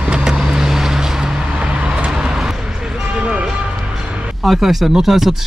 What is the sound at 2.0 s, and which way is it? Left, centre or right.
Vehicle, centre.